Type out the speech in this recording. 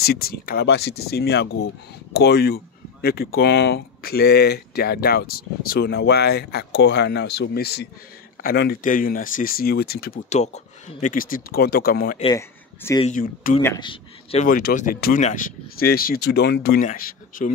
City, Calabar City, say me I go call you, make you come clear their doubts. So now why I call her now. So Mercy, I don't tell you now, say see wetin people talk. Make you still come talk am on air. Say you do nyash. So everybody just dey do nyash. Say she too don't do nyash. So.